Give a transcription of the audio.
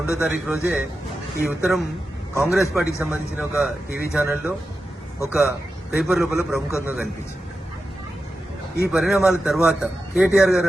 2వ తారీఖు రోజే ఈ ఉత్తరం కాంగ్రెస్ పార్టీకి సంబంధించిన ఒక టీవీ ఛానల్లో, ఒక పేపర్ లోపల ప్రముఖంగా కనిపించింది. ఈ పరిణామాల తర్వాత కేటీఆర్ గారు.